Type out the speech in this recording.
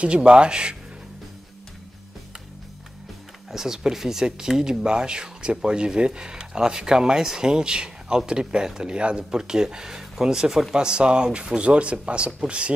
Aqui de baixo, essa superfície aqui de baixo, que você pode ver, ela fica mais rente ao tripé, tá ligado? Porque quando você for passar o difusor, você passa por cima.